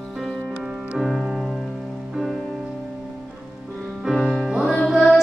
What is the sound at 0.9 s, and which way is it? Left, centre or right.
Music, centre.